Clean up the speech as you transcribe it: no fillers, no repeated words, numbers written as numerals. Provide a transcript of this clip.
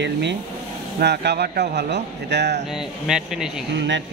Realme না, কাভারটাও ভালো, এটা mat finishing. Mat.